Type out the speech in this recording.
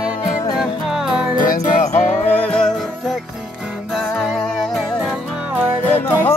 In the heart of Texas tonight. In the heart of